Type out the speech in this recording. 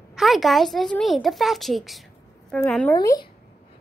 Hi guys, it's me, the Fat Cheeks. Remember me?